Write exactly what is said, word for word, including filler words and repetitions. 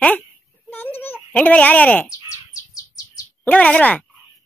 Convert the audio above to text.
ஆ? ரெண்டு பேரும் யார் யாரு? இங்க வர அதர்வா.